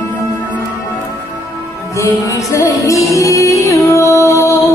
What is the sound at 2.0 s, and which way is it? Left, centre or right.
Music, left.